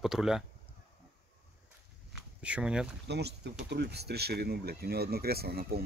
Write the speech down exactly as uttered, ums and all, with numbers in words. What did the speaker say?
Патруля. Почему нет? Потому что ты патруль, посмотри ширину, блядь. У него одно кресло на пол.